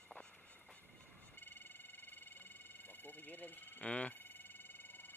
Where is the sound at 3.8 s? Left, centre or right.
Left.